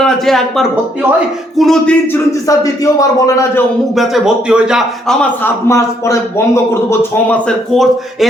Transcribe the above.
যে একবার ভর্তি হয় কোনোদিন চিরঞ্জিত স্যার দ্বিতীয়বার বলে না যে অমুক ব্যাচে ভর্তি হয়ে যা, আমার 7 মাস পরে বন্ধ করে দেবো, 6 মাসের কোর্স।